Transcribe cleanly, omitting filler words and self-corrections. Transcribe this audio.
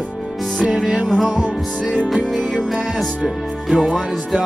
Sent him home, said, bring me your master. Don't want his dog.